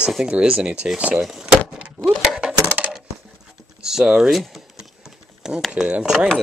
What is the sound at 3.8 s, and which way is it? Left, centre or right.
Speech, centre.